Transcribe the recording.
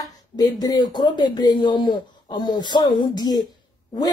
bebree, kuro bebree nyɛ ɔmo fa ahodie.